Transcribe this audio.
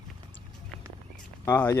Yog.